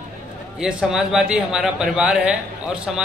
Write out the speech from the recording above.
ये समाजवादी हमारा परिवार है और समाज।